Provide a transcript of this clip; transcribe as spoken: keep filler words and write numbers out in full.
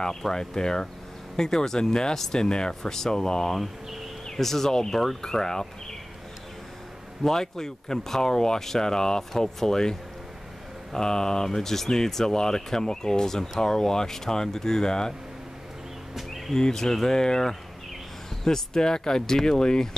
Right there. I think there was a nest in there for so long. This is all bird crap. Likely can power wash that off, hopefully. Um, it just needs a lot of chemicals and power wash time to do that. Eaves are there. This deck, ideally,